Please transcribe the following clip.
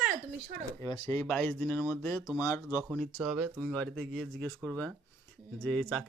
তুমি সরো। এবার সেই 22 দিনের মধ্যে তোমার যখন ইচ্ছা হবে তুমি বাড়িতে গিয়ে জিজ্ঞেস করবে যে এই।